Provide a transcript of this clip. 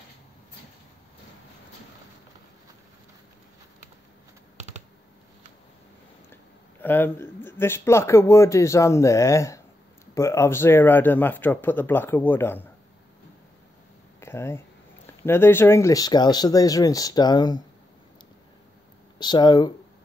This block of wood is on there, but I've zeroed them after I put the block of wood on. Okay. Now these are English scales, so these are in stone. So